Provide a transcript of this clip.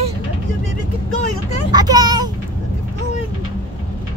Love you, baby. Keep going, okay? Okay. Keep going.